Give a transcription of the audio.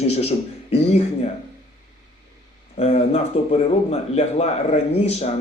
Щоб їхня нафтопереробна лягла раніше.